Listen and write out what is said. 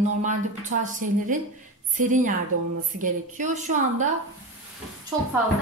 Normalde bu tarz şeylerin serin yerde olması gerekiyor. Şu anda çok fazla.